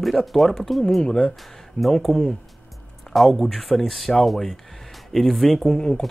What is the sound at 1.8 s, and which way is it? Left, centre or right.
Speech, centre.